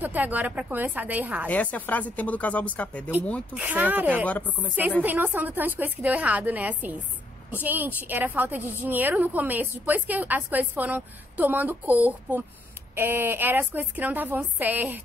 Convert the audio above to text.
Até agora pra começar a dar errado. Essa é a frase tema do casal Buscapé. Deu muito certo até agora pra começar a dar Vocês não têm noção do tanto de coisa que deu errado, né, Assis? Gente, era falta de dinheiro no começo. Depois que as coisas foram tomando corpo, eram as coisas que não davam certo.